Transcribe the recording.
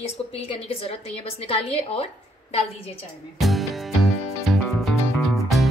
इसको पील करने की ज़रूरत नहीं है, बस निकालिए और डाल दीजिए चाय में।